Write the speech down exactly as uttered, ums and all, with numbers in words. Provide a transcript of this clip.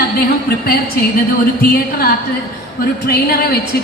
അദ്ദേഹം പ്രിപ്പയർ ചെയ്തത് ഒരു തിയേറ്റർ ആർട്ട് ഒരു ട്രെയിനറെ വെച്ചിട്ട്.